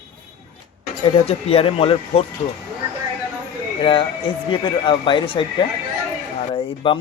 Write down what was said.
এটা হচ্ছে পিআরএম মলের ফোর্থ ফ্লোর। এটা এসভিএফ এর বাইরের সাইডটা। আর এই বাম।